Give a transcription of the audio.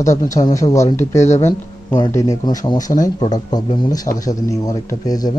আপনি 6 মাসের ওয়ারেন্টি পেয়ে যাবেন। ওয়ারেন্টি নিয়ে কোনো সমস্যা নেই। প্রোডাক্ট প্রবলেম হলে সাথে সাথে নিউ আরেকটা পেয়ে যাবেন।